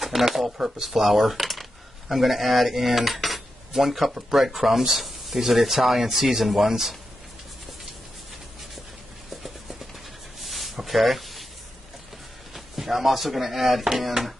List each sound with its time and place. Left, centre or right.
0.1 s speech: centre
0.8 s speech: centre
9.3 s a sound: centre
12.5 s speech: centre